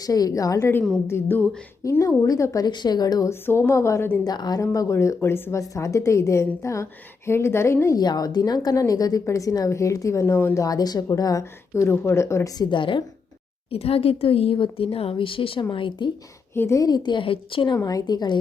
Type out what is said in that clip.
ಈಗ ಆಲ್ರೆಡಿ ಮುಗಿದಿದ್ದು, ಇನ್ನು ಉಳಿದ ಪರೀಕ್ಷೆಗಳು ಸೋಮವಾರದಿಂದ ಆರಂಭಗೊಳಿಸುವ ಸಾಧ್ಯತೆ ಇದೆ ಅಂತ ಹೇಳಿದ್ದಾರೆ. ಇನ್ನು ಯಾವ ದಿನಾಂಕನ ನಿಗದಿಪಡಿಸಿ ನಾವು ಹೇಳ್ತೀವಿ ಅನ್ನೋ ಒಂದು ಆದೇಶ ಕೂಡ ಇವರು ಹೊರಡಿಸಿದ್ದಾರೆ. ಇದಾಗಿತ್ತು ಈ ಹೊತ್ತಿನ ವಿಶೇಷ ಮಾಹಿತಿ. ಇದೇ ರೀತಿಯ ಹೆಚ್ಚಿನ ಮಾಹಿತಿಗಳಿಗೆ.